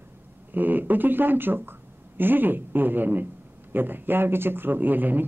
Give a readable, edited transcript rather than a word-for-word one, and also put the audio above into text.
Ödülden çok jüri üyelerinin ya da yargıcı kurul üyelerinin.